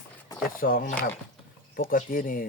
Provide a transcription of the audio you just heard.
72 นะครับ ปกตินี่